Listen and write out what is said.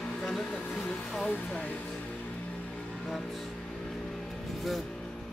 Kan het natuurlijk altijd dat we.